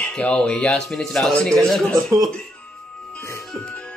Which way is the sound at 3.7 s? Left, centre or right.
Centre.